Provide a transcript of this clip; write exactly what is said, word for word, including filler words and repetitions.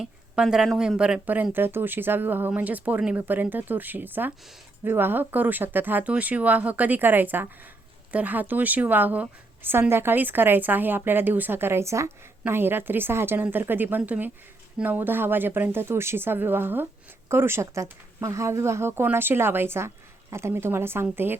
पंधरा नोव्हेंबरपर्यंत तुळशीचा विवाह म्हणजेच पौर्णिमेपर्यंत तुळशीचा विवाह करू शकतात. हा तुळशी विवाह कधी करायचा? तर हा तुळशी विवाह संध्याकाळीच करायचा आहे, आपल्याला दिवसा करायचा नाही. रात्री सहाच्या नंतर कधी पण तुम्ही नऊ दहा वाजेपर्यंत तुळशीचा विवाह करू शकतात. मग हा विवाह कोणाशी लावायचा आता मी तुम्हाला सांगते.